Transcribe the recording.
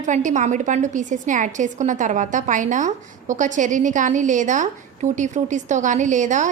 మామిడి పండు పీసెస్ని యాడ్ చేసుకున్న తర్వాత పైన ఒక చెర్రీని కానీ లేదా టూటీ ఫ్రూటీస్తో కానీ లేదా